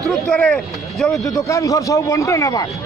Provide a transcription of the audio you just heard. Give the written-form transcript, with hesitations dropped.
ନେତୃତ୍ୱରେ ଯେଉଁ ଦୋକାନ ଘର ସବୁ ବଣ୍ଟନ ହେବା।